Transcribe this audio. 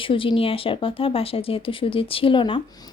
সুজি নিয়ে আসার কথা, বাসায় যেহেতু সুজি ছিল না।